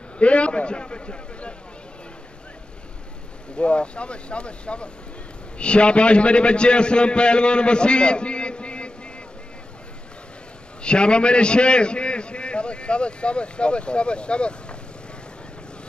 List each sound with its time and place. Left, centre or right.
0.2 s a man's voice: left
3.5 s a man's voice: left
10.8 s a man's voice: left